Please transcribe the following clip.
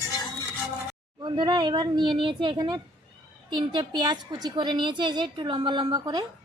বন্ধুরা, এবার নিয়ে নিয়েছে এখানে 3টে পেঁয়াজ কুচি করে নিয়েছে, এই যে একটু লম্বা লম্বা করে।